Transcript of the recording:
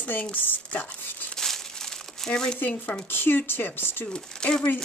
Thing stuffed. Everything from Q-tips to